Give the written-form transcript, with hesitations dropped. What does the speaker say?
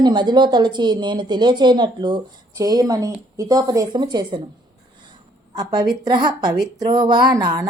మదిలో తలచి నేను తెలియచేయనట్లు చేయమని హితోపదేశము చేసెను. అపవిత్రః పవిత్రో వా నానా.